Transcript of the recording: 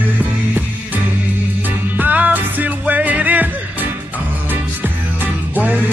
I'm still waiting.